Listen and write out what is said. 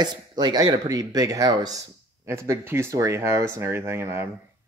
I got a pretty big house. It's a big two-story house and everything, and